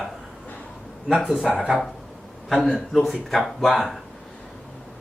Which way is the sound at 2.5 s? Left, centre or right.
Centre.